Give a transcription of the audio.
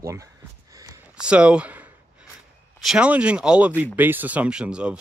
So, challenging all of the base assumptions of